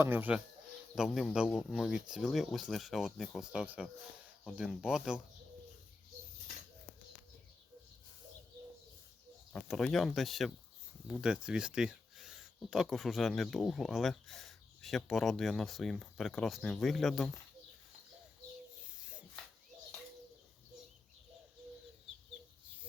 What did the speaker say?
Вони вже давним-давно відцвіли, ось лише одних остався один бадил. А троянда ще буде цвісти. Ну, також уже недовго, але ще порадує нас своїм прекрасним виглядом.